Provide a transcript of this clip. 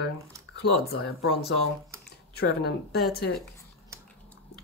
Clodsire, Bronzong, Trevenant, Beartic,